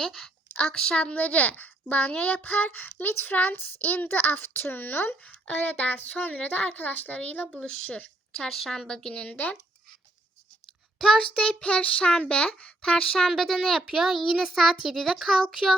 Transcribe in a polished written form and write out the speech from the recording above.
Akşamları banyo yapar. Meet friends in the afternoon. Öğleden sonra da arkadaşlarıyla buluşur. Çarşamba gününde. Thursday, Perşembe. Perşembede ne yapıyor? Yine saat 7'de kalkıyor.